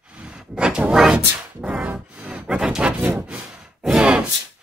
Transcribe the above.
Black to white. We're gonna trap you. Yes.